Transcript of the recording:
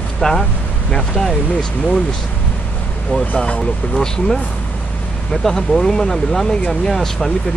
Με αυτά εμείς μόλις τα ολοκληρώσουμε, μετά θα μπορούμε να μιλάμε για μια ασφαλή περιοχή.